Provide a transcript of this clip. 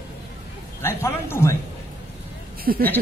Life ફાલો ને તું ભાઈ.